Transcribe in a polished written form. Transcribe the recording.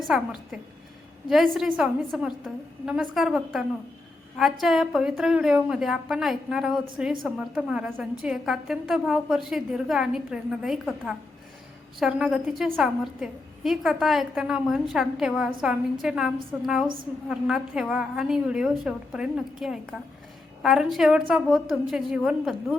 सामर्थ्य. जय श्री स्वामी समर्थ. नमस्कार भक्तांनो, आजच्या या पवित्र व्हिडिओमध्ये आपण ऐकणार आहोत श्री समर्थ महाराजांची एक अत्यंत भावस्पर्शी, दीर्घ आणि प्रेरणादायी कथा, शरणागतीचे सामर्थ्य. ही कथा ऐकताना मन शांत ठेवा, स्वामींचे नाव स्मरणात ठेवा आणि व्हिडिओ शेवटपर्यंत नक्की ऐका, कारण शेवटचा बोध तुमचे जीवन बदलू.